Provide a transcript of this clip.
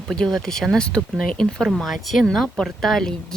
Поділитися наступною інформацією на порталі.